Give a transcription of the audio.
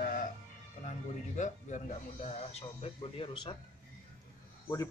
Penahan bodi juga biar nggak mudah sobek, bodi rusak. Bodi.